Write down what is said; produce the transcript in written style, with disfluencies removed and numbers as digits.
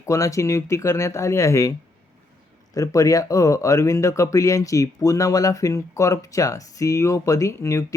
कोणाची नियुक्ती करण्यात आली आहे? तर पर्याय अ, अरविंद कपिल यांची पूनावाला फिनकॉर्पच्या CEO पदी नियुक्ती.